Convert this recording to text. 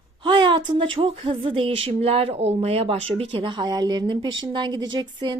Hayatında çok hızlı değişimler olmaya başlıyor. Bir kere hayallerinin peşinden gideceksin.